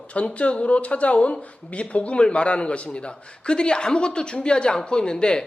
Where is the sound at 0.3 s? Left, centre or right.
Left.